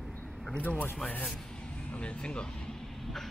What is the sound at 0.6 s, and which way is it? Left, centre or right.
A man's voice, left.